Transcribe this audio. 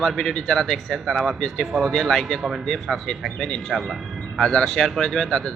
আমার ভিডিওটি যারা দেখছেন তারা আমার পেজটি ফলো দিয়ে, লাইক দিয়ে, কমেন্ট দিয়ে সাথেই থাকবেন ইনশাআল্লাহ। আর যারা শেয়ার করে দেবেন তাদের।